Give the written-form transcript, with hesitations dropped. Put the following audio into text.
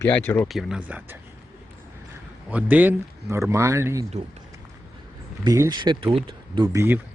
5 років назад. Один нормальний дуб. Більше тут дубів.